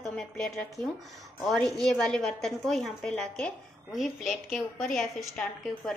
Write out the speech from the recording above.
तो मैं प्लेट रखी हूँ और ये वाले बर्तन को यहाँ पे लाके वही प्लेट के ऊपर या फिर स्टैंड के ऊपर।